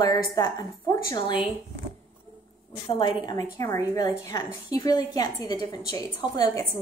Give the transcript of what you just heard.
That unfortunately, with the lighting on my camera, you really can't see the different shades. Hopefully I'll get some